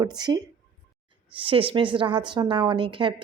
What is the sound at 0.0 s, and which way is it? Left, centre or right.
A woman's voice, centre.